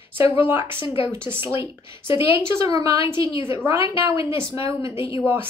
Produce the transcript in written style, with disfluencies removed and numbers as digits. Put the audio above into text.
So relax and go to sleep. So the angels are reminding you that right now in this moment that you are